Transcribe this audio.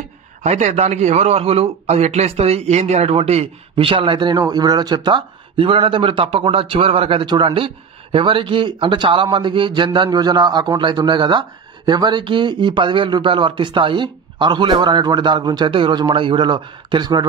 అయితే దానికి ఎవరు అర్హులు, అది ఎట్లేస్తుంది, ఏంది అనేటువంటి విషయాలను అయితే నేను ఈ వీడియోలో చెప్తా. ఈ వీడియోని అయితే మీరు తప్పకుండా చివరి వరకు అయితే చూడండి. ఎవరికి అంటే చాలా మందికి జన్ధన్ యోజన అకౌంట్లు అయితే ఉన్నాయి కదా, ఎవరికి ఈ 10,000 రూపాయలు వర్తిస్తాయి, అర్హులు ఎవరు అనేటువంటి దాని గురించి అయితే ఈరోజు మన ఈ వీడియోలో తెలుసుకునేటువంటి.